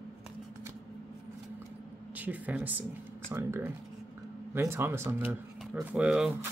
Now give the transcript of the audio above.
Chief Fantasy, Sonny Gray. Lane Thomas on the foil.